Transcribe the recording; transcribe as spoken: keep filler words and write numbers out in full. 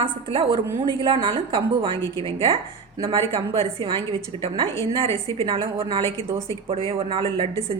மாதத்தில் ஒரு மூணு கிலோனாலும் கம்பு வாங்கிக்குவேங்க. இந்த மாதிரி கம்பு அரிசி வாங்கி வச்சுக்கிட்டோம்னா என்ன ரெசிபினாலும் ஒரு நாளைக்கு தோசைக்கு போடுவேன், ஒரு நாள் லட்டு செஞ்சு.